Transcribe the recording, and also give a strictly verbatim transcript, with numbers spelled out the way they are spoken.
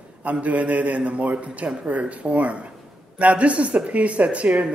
I'm doing it in a more contemporary form. Now this is the piece that's here in the